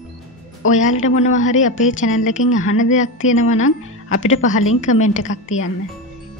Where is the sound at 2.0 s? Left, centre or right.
Left.